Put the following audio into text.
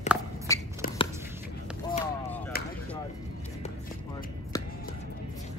Oh, nice shot.